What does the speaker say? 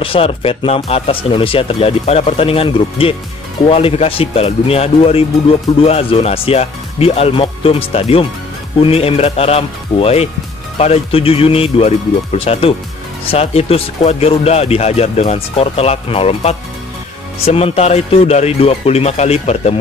Besar Vietnam atas Indonesia terjadi pada pertandingan Grup G kualifikasi Piala Dunia 2022 zona Asia di Al Maktoum Stadium, Uni Emirat Arab, UAE pada 7 Juni 2021. Saat itu skuad Garuda dihajar dengan skor telak 0-4. Sementara itu dari 25 kali pertemuan